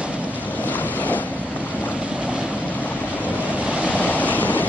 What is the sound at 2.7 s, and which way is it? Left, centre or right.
Waves, left.